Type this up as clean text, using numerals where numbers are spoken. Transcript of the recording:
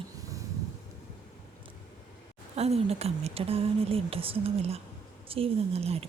അതുകൊണ്ട് കമ്മിറ്റഡ് ആകാൻ വലിയ ഇൻട്രസ്റ്റ് ഒന്നുമില്ല. ജീവിതം നല്ല.